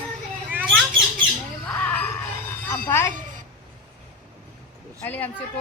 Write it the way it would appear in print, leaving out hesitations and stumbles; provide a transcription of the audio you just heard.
આમ ભાઈ, હાલી આમ.